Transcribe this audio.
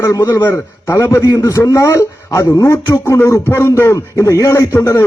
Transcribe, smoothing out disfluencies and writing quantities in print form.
முதல்வர் தளபதி என்று சொன்னால் அது 100க்கு 100 பொருந்தும். இந்த ஏழை தொண்டனை.